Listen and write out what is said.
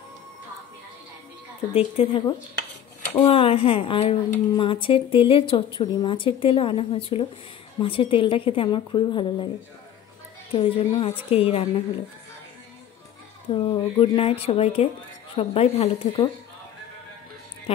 তো দেখতে থাকো। ও আর হ্যাঁ, আর মাছের তেলের চচ্চড়ি, মাছের তেলও আনা হয়েছিল। মাছের তেলটা খেতে আমার খুবই ভালো লাগে, তো ওই জন্য আজকে এই রান্না হলো। তো গুড নাইট সবাইকে, সবাই ভালো থেকো।